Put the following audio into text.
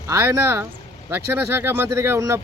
ఆయన రక్షణ శాఖ మంత్రిగా ఉన్న.